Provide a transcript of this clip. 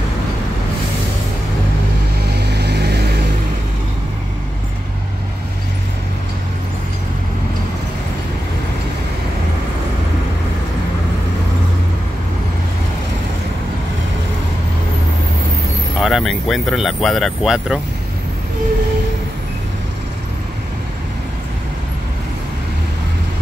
Ahora me encuentro en la cuadra 4.